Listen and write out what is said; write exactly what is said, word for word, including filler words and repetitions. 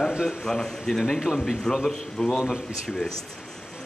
Ruimte waar nog geen enkele Big Brother bewoner is geweest.